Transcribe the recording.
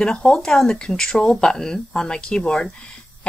I'm going to hold down the Control button on my keyboard.